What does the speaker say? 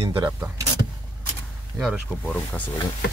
Din dreapta. Iarăși coborâm ca să vedem.